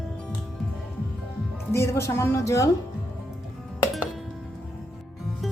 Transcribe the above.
দিয়ে দেবো সামান্য জল।